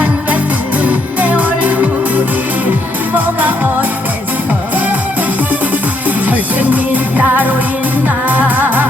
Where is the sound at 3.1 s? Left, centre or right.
Right.